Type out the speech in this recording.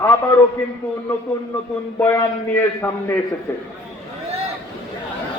আবারও কিন্তু নতুন নতুন বয়ান নিয়ে সামনে এসেছে।